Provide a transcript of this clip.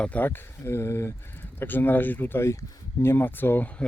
Tak? Także na razie tutaj nie ma co.